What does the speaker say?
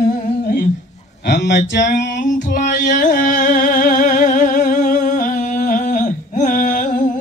យអមចាំងថ្លៃ។